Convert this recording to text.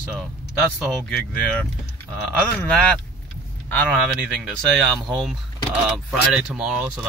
So that's the whole gig there. Other than that, I don't have anything to say. I'm home Friday tomorrow, so.